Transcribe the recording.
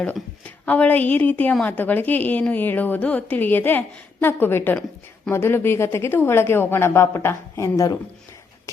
ಅವಳ ಈ ರೀತಿಯ ಮಾತುಗಳಿಗೆ ಏನು ಹೇಳುವುದು ತಿಳಿಯದೆ ನಕ್ಕು ಬಿಟ್ಟರು. ಮೊದಲು ಬೀಗ ತೆಗೆದು ಒಳಗೆ ಹೋಗೋಣ ಬಾ ಪುಟ್ಟ ಎಂದರು.